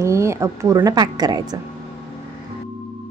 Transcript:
पूर्ण पॅक करायचं.